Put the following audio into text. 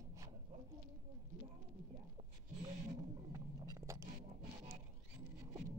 على كارتون نتورك بالعربية.